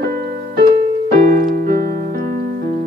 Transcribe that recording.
(no speech)